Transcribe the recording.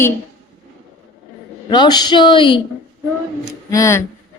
রস্যই। হ্যাঁ।